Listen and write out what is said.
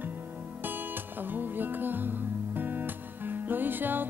אהוב יקר, לא השארת.